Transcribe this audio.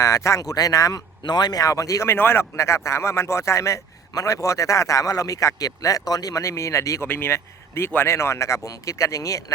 ช่างขุดให้น้ำน้อยไม่เอาบางทีก็ไม่น้อยหรอกนะครับถามว่ามันพอใช้ไหมมันไม่พอแต่ถ้าถามว่าเรามีกักเก็บ และตอนที่มันไม่มีนะดีกว่าไม่มีไหมดีกว่าแน่นอนนะครับผมคิดกันอย่างนี้